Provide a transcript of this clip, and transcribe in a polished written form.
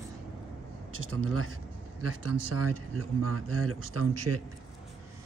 Just on the left hand side, a little mark there, little stone chip.